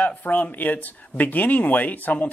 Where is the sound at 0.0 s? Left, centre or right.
Left.